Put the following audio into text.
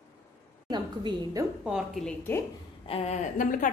നമുക്ക് വീണ്ടും പോർക്കിലേക്ക് നമ്മൾ